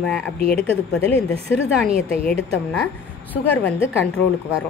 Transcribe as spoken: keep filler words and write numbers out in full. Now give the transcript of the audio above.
அப்படி எடுக்கிறதுக்கு பதில் இந்த சிறுதானியத்தை எடுத்தோம்னா சுகர் வந்து கண்ட்ரோலுக்கு வரும்.